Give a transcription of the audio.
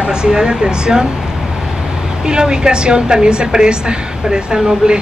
Capacidad de atención y la ubicación también se presta para esta noble.